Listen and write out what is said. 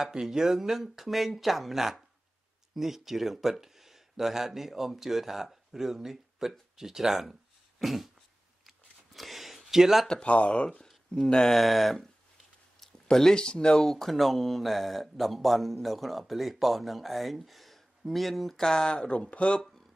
ពីយើងនឹងក្មេងចាំណាស់នេះជារឿងពិតដោយហេតុនេះអ៊ំជឿថារឿងនេះពិតជាច្រើន។ ជាលទ្ធផលណែប៉ូលីសនៅក្នុងតំបន់នៅក្នុងប៉ូលីសប៉ុស្តិ៍នឹងឯងមានការរំភើប។